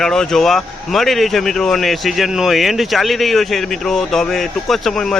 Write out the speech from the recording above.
જોવા મળી રહ્યો છે મિત્રો, અને સિઝનનો એન્ડ ચાલી રહ્યો છે મિત્રો. તો હવે ટૂંક જ સમયમાં.